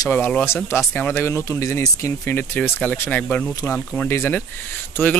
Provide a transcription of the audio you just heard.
সবাই ভালো আছেন। তো আজকে আমরা দেখব নতুন ডিজাইন স্ক্রিন প্রিন্টের three piece collection, একবার নতুন আনকমন ডিজাইনের। তো এগুলো।